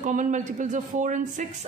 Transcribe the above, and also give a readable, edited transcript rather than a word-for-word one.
Common multiples of 4 and 6.